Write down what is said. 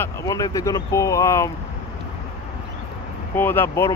I wonder if they're gonna pour that bottom.